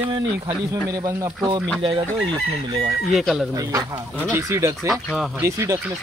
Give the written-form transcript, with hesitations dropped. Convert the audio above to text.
नहीं, खाली इसमें मेरे पास में आपको मिल जाएगा तो इसमें मिलेगा ये कलर में। हाँ, ये देसी डक्स है। हाँ। देसी डक्स में।